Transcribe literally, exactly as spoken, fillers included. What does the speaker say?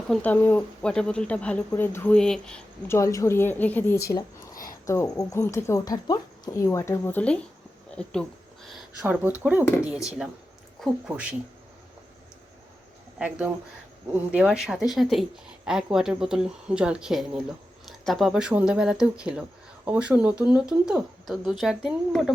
তখন তো আমি ওয়াটার বোতলটা ভালো করে ধুয়ে জল ঝরিয়ে রেখে দিয়েছিলাম। তো ও ঘুম থেকে ওঠার পর এই ওয়াটার বোতলেই একটু শরবত করে ওকে দিয়েছিলাম। খুব খুশি, একদম দেওয়ার সাথে সাথেই এক ওয়াটার বোতল জল খেয়ে নিল। তারপর আবার সন্ধ্যাবেলাতেও খেলো। অবশ্য নতুন নতুন তো তো দু চার দিন মোটামুটি।